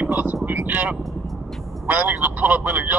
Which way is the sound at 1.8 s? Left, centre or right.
Right.